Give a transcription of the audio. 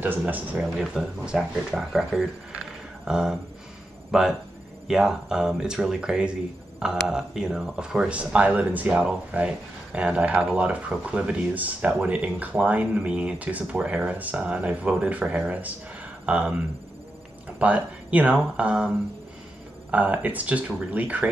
Doesn't necessarily have the most accurate track record. But yeah, it's really crazy. You know, of course, I live in Seattle, right? And I have a lot of proclivities that would incline me to support Harris, and I voted for Harris. But, you know, it's just really crazy.